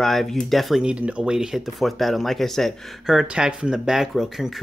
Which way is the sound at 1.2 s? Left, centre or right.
Centre.